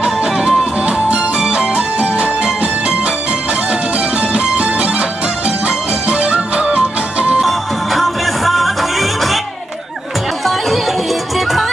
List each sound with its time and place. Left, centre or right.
0.0 s music: centre
4.2 s music: right
7.4 s music: centre
10.4 s music: centre